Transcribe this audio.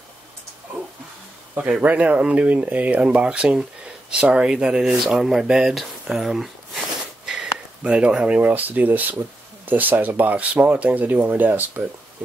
Okay, right now I'm doing a unboxing. Sorry that it is on my bed, but I don't have anywhere else to do this with this size of box. Smaller things I do on my desk, but.